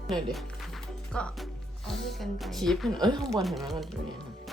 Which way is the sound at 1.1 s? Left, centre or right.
Centre.